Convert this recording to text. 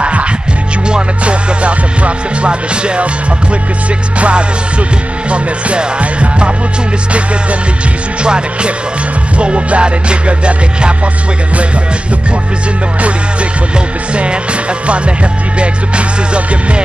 You wanna talk about the props that fly the shell? A clique of six privates saluting from their cell. My platoon is thicker than the G's who try to kick her. Flow about a nigga that they cap on swigging liquor. The proof is in the pudding, dig below the sand and find the hefty bags of pieces of your man.